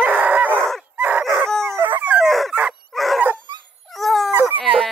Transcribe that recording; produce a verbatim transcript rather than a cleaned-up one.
And